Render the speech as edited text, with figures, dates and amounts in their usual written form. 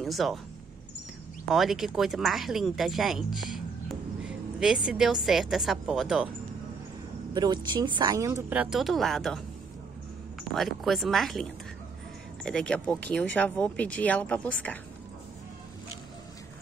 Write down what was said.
Ó. Olha que coisa mais linda, gente. Vê se deu certo essa poda, ó. Brotinho saindo pra todo lado, ó. Olha que coisa mais linda. Aí daqui a pouquinho eu já vou pedir ela pra buscar.